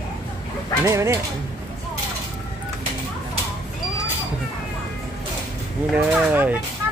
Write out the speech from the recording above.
มานี่มานี่ นี่เลย